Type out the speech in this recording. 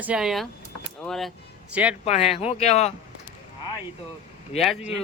છે અહીંયા અમારે શેઠ પાસે. શું કહેવો? હા, એ તો વ્યાજબી.